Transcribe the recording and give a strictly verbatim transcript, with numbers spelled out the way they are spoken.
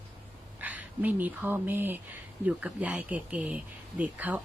ไม่มีพ่อแม่อยู่กับยายแก่ๆ เด็กเขา